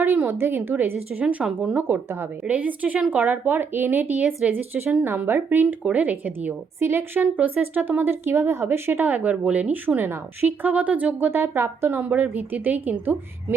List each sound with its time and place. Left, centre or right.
0.0 s a woman's voice: right
2.5 s a woman's voice: right
6.7 s a woman's voice: right
7.2 s speech: right
9.2 s a woman's voice: right